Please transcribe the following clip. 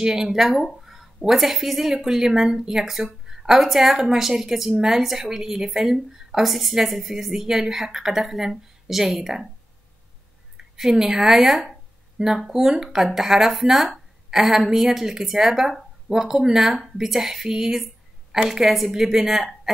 له وتحفيز لكل من يكتب، أو التعاقد مع شركة ما لتحويله لفيلم أو سلسلة تلفزيونية ليحقق دخلا جيدا. في النهاية نكون قد عرفنا أهمية الكتابة وقمنا بتحفيز الكاتب لبناء.